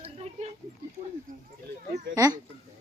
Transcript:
হ্যাঁ।